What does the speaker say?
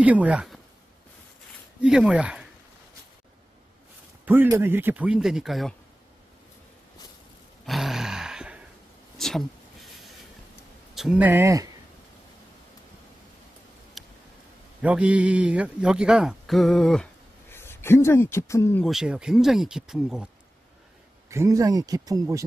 이게 뭐야? 이게 뭐야? 보이려면 이렇게 보인다니까요. 아, 참 좋네. 여기가 굉장히 깊은 곳이에요. 굉장히 깊은 곳. 굉장히 깊은 곳.